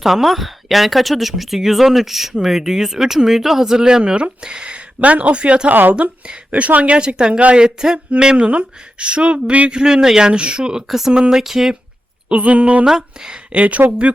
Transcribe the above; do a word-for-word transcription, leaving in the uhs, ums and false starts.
Ama yani kaça düşmüştü? yüz on üç müydü? yüz üç müydü? Hatırlayamıyorum. Ben o fiyata aldım ve şu an gerçekten gayet de memnunum. Şu büyüklüğüne, yani şu kısmındaki uzunluğuna, e, çok büyük.